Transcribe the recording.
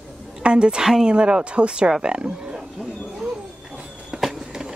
And a tiny little toaster oven.